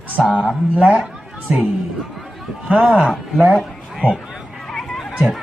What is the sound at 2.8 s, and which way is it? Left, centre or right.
Speech, centre.